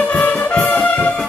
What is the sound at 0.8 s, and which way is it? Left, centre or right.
Music, left.